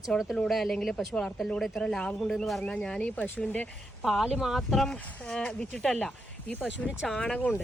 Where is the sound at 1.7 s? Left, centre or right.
Centre.